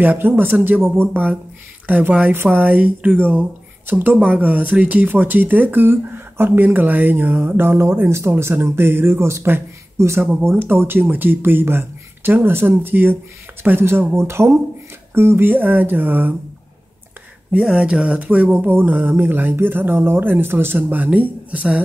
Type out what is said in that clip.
ប្រាប់អញ្ចឹងបើសិនជាបងប្អូនបើកតែ Wi-Fi ឬក៏សំទោសបើក 3G 4G ទេគឺអត់មានកន្លែង download installation ហ្នឹងទេឬក៏ space ទូរស័ព្ទបងប្អូននឹងតូចជាង 1 GB បាទអញ្ចឹងបើសិនជា space ទូរស័ព្ទបងប្អូនធំគឺវាអាចធ្វើឲ្យបងប្អូនមានកន្លែងពាក្យថា download installation បាទនេះភាសា។